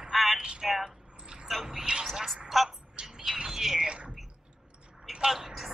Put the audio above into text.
And that we use and start the new year with, because we.